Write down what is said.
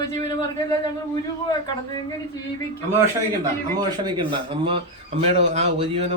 ഉപജീവന മാർഗ്ഗമില്ല, ഞങ്ങൾ ഉരുവുക കടന്ന് എങ്ങനെ ജീവിക്കും? അമ്മ വിഷമിക്കണ്ട, അമ്മ വിഷമിക്കണ്ട. അമ്മയുടെ ആ ഉപജീവന.